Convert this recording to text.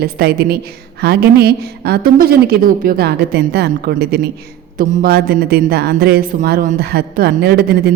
ತಿಳಿಸ್ತಾ ಇದ್ದೀನಿ. ಹಾಗೆಯೇ ತುಂಬ ಜನಕ್ಕೆ ಇದು ಉಪಯೋಗ ಆಗುತ್ತೆ ಅಂತ ಅಂದ್ಕೊಂಡಿದ್ದೀನಿ. ತುಂಬ ದಿನದಿಂದ, ಅಂದರೆ ಸುಮಾರು ಒಂದು 10-12 ದಿನದಿಂದ.